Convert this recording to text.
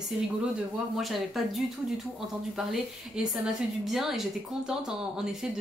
C'est rigolo de voir, moi j'avais pas du tout du tout entendu parler et ça m'a fait du bien et j'étais contente en effet.